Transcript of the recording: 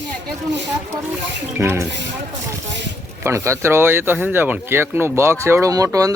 પણ કચરો હોય એ તો સમજા, પણ કેકનું બોક્સ એવડું મોટું અંદર.